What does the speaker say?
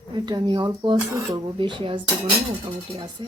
এটা আমি অল্প আঁচেই করবো, বেশি আঁচ দেবো না, মোটামুটি আছে।